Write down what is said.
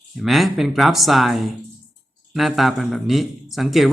เห็นไหมเป็นกราฟไซน์ หน้าตาเป็นแบบนี้ สังเกต